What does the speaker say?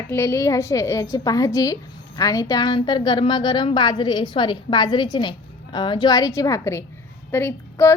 वाटलेली याची भाजी आणि त्यानंतर गरमागरम बाजरी, सॉरी बाजरीची नाही, ज्वारीची भाकरी. तर इतकं.